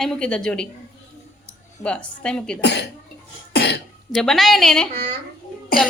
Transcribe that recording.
અહીં મૂકી દો જોડી. બસ, ત્યાં મૂકી દો. જે બનાવ્યો ને એને. ચલો.